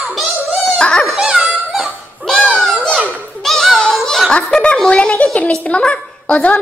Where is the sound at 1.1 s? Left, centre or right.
Centre.